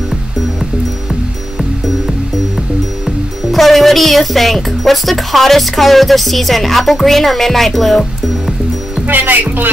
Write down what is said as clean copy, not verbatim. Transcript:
Chloe, what do you think? What's the hottest color this season, apple green or midnight blue? Midnight blue.